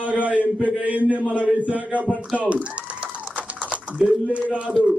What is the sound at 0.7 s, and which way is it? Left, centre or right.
Speech, right.